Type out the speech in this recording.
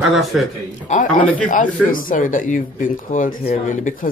As I said, I'm going to give. I feel sorry that you've been called here, really, because.